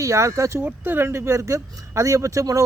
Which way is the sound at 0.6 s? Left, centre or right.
Right.